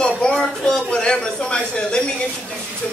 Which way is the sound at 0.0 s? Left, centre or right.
Centre.